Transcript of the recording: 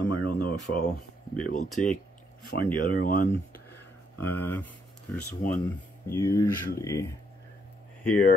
I don't know if I'll be able to find the other one. There's one usually here.